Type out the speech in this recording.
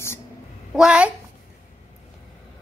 What?